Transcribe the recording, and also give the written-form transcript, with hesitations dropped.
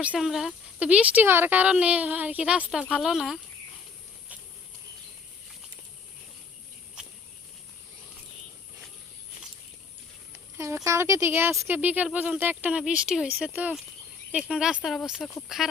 আমরা তো বৃষ্টি হওয়ার কারণে আর কি রাস্তা ভালো না। আর কালকে থেকে আজকে বিকেল পর্যন্ত একটানা বৃষ্টি হয়েছে, তো এখন রাস্তার অবস্থা খুব খারাপ।